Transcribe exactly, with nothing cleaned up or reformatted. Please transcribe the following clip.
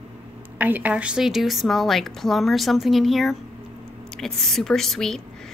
I actually do smell like plum or something in here. It's super sweet.